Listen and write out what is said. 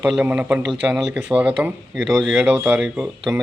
పల్లె మన పంటల ఛానల్కి స్వాగతం. ఈరోజు 7వ తారీఖు 9.